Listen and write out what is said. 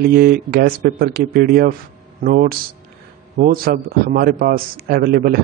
लिए gas paper की PDF, notes, वो सब हमारे पास अवेलेबल है।